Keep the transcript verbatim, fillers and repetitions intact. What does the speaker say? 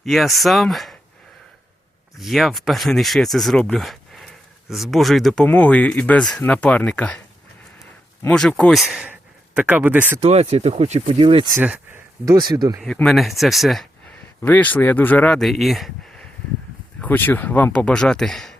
Я сам, я впевнений, що я це зроблю з Божою допомогою і без напарника. Може, в когось така буде ситуація, то хочу поділитися досвідом, як в мене це все вийшло. Я дуже радий і хочу вам побажати.